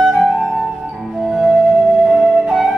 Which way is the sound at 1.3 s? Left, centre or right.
Centre.